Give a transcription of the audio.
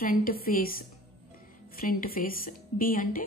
Front face, B అంటే.